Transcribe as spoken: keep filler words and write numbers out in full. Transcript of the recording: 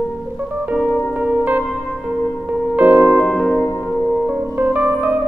(no speech)